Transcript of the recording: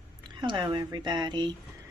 Hello everybody.